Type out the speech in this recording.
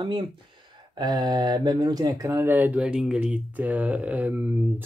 Benvenuti nel canale Dueling Elite.